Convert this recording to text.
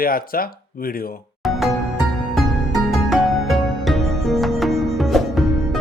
आजचा व्हिडिओ.